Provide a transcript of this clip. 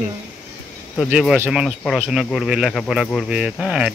তো যে বয়সে মানুষ পড়াশোনা করবে, লেখাপড়া করবে, হ্যাঁ।